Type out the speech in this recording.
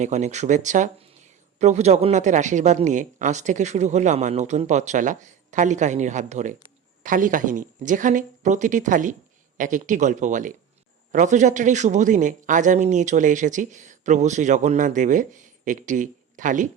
অনেক অনেক শুভেচ্ছা। প্রভু জগন্নাথের আশীর্বাদ নিয়ে আজ থেকে শুরু হলো আমার নতুন পথ চলা থালি কাহিনীর হাত ধরে। থালি কাহিনী, যেখানে প্রতিটি থালি এক একটি গল্প বলে। রথযাত্রার এই শুভ দিনে আজ আমি নিয়ে চলে এসেছি প্রভু শ্রী জগন্নাথ দেবের একটি থালি।